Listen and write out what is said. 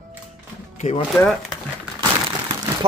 Okay, you want that?